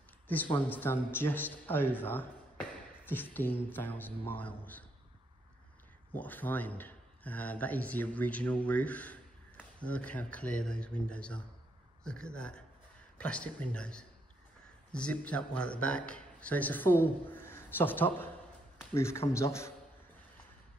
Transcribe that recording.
This one's done just over 15,000 miles. What a find. That is the original roof. Look how clear those windows are. Look at that. Plastic windows. Zipped up one at the back. So it's a full soft top. Roof comes off.